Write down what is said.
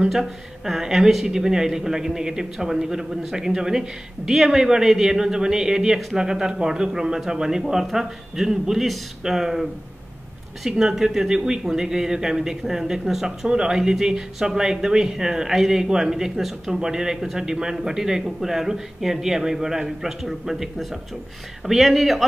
हुन्छ। एमएसिडी पनि अहिलेको लागि नेगेटिभ छ भन्ने कुरो बुझ्न सकिन्छ भने डिएमआईबाट यदि हेर्नुहुन्छ भने एडिएक्स लगातार घट्दो क्रममा छ भनेको अर्थ जुन बुलिस सिग्नल थियो त्यो चाहिँ विक हुँदै गइरहेको हामी देख्न सक्छौँ र अहिले चाहिँ सप्लाई एकदमै आइरहेको हामी देख्न सक्छौँ, बढिरहेको छ, डिमान्ड घटिरहेको कुराहरू यहाँ डिएमआईबाट हामी प्रष्ट रूपमा देख्न सक्छौँ। अब यहाँनिर।